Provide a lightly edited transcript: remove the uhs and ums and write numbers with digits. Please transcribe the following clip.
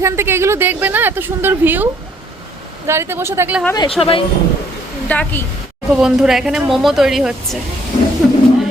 এখান থেকে এগুলো দেখবে না, এত সুন্দর ভিউ। গাড়িতে বসে থাকলে হবে? সবাই ডাকি। দেখো বন্ধুরা, এখানে মোমো তৈরি হচ্ছে।